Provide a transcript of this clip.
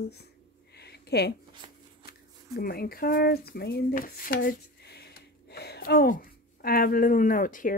Okay, my cards, my index cards. Oh, I have a little note here.